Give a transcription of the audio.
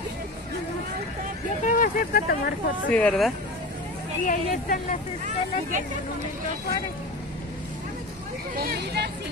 Yo creo que va a ser para tomar fotos. Sí, ¿verdad? Y ahí están las estelas del Monumento a Juárez.